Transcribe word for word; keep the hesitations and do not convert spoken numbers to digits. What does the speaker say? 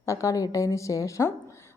തക്കാളി ഇട്ടതിന് ശേഷം.